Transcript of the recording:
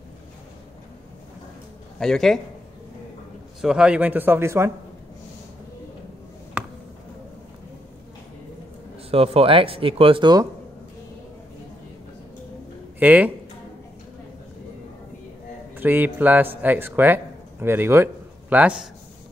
Are you okay? So how are you going to solve this one? So for x equals to a 3 plus x squared, very good, plus.